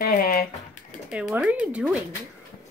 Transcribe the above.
Hey, what are you doing?